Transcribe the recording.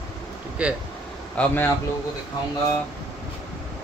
ठीक है, अब मैं आप लोगों को दिखाऊंगा।